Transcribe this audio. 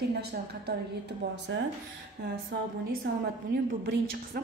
Tengdoshlar qatoriga yetib borsin. Sog' bo'ling, salomat bo'ling. Bu birinchi qism.